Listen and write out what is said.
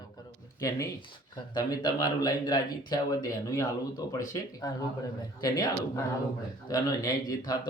કે નહીં? તમે તમારું લાઈન રાજી થયા હોય તો એનું હાલવું તો પડશે કે? હાલવું પડે ભાઈ. કે નહીં હાલવું પડે? તો એનો ન્યાય જે થતો.